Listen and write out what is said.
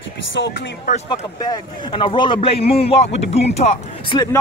Keep your soul clean first, fuck a bag. And I rollerblade moonwalk with the goon talk. Slip.